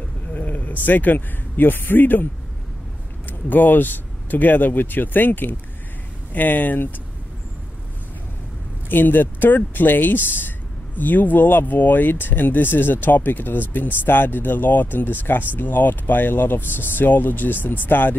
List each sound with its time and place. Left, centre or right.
0.3 s speech: left
3.3 s speech: left
8.8 s speech: left